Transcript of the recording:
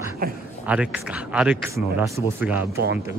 RX か。RX のラスボスがボーンって。